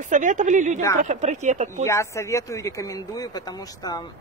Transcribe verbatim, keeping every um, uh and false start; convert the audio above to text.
Советовали людям Да. пройти этот путь? Я советую, рекомендую, потому что.